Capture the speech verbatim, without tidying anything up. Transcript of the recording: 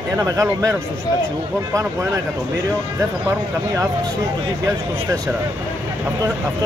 Ένα μεγάλο μέρος των συνταξιούχων, πάνω από ένα εκατομμύριο, δεν θα πάρουν καμία αύξηση το δύο χιλιάδες είκοσι τέσσερα. Αυτό, αυτό